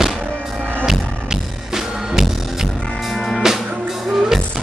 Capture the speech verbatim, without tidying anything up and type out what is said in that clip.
I'm gonna miss.